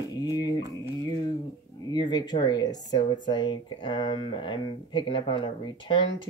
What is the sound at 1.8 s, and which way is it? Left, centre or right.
Speech, centre.